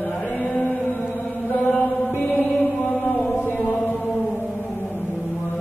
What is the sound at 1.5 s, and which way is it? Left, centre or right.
Chant, left.